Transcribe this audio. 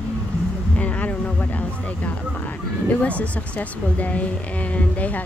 And I don't know what else they got, but it was a successful day and they had